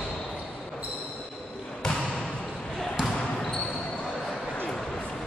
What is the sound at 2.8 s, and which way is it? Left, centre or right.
Basketball bounce, centre.